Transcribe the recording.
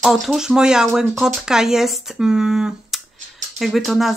Otóż moja łękotka jest, jakby to